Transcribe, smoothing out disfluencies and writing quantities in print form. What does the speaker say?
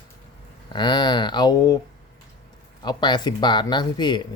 เอา80 บาทนะพี่ๆ